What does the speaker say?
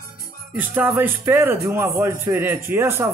estava à espera de uma voz diferente. E essa